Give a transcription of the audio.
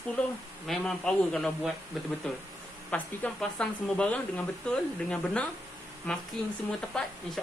Memang power kalau buat betul-betul. Pastikan pasang semua barang dengan betul, dengan benar, marking semua tepat, insya.